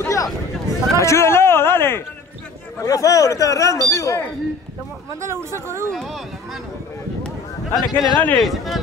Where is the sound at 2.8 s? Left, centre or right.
Left.